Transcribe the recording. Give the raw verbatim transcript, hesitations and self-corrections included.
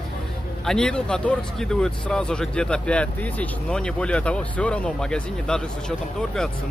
Они идут на торг, скидывают сразу же где-то пять тысяч, но не более того, все равно в магазине даже с учетом торга цена.